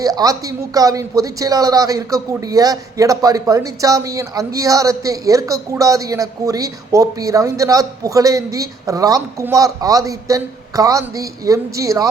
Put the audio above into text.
அதிமுகவின் பொதுச் செயலாளராக இருக்கக்கூடிய எடப்பாடி பழனிசாமியின் அங்கீகாரத்தை ஏற்கக்கூடாது என கூறி OP Ravindranath, Pugazhendhi, Ramkumar, Adithan, Gandhi, MG.